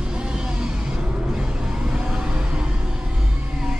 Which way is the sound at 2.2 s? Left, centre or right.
Right.